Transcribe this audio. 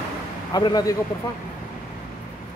Ábrela, Diego, por favor.